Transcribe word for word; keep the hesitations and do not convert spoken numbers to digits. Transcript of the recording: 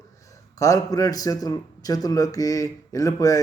Corporate చేతులు చేతుల్లోకి వెళ్ళిపోయాయి.